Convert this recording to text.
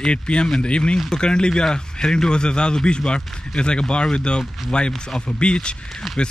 8 p.m. in the evening. So currently we are heading towards the Zazu Beach Bar. It's like a bar with the vibes of a beach with